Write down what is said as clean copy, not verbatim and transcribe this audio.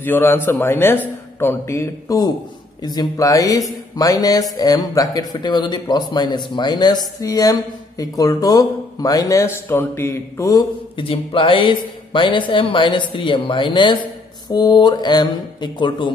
Your answer minus 22 is implies minus m bracket ଫିଟେଇବା ଯଦି plus minus minus 3m equal to minus 22 is implies minus m minus 3m minus 4m equal to.